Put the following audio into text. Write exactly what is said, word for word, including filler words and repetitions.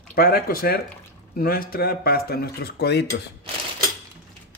Para cocer nuestra pasta, nuestros coditos.